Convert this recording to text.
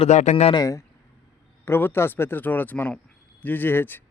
దాటంగానే ప్రభుత్వ ఆసుపత్రి చూడవచ్చు మనం, జీజీహెచ్.